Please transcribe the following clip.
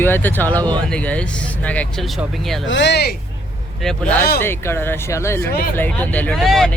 View అయితే చాలా బాగుంది గైస్. నాకు యాక్చువల్ షాపింగ్ చేయాలి. రేపు లాస్ట్ డే ఇక్కడ రష్యాలో. ఎల్లుండి ఫ్లైట్ ఉంది, ఎల్లుండి మార్నింగ్.